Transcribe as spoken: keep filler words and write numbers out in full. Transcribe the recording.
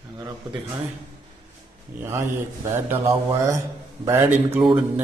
अगर आपको दिखाएं, यहाँ ये एक बेड डला हुआ है, बेड इंक्लूड।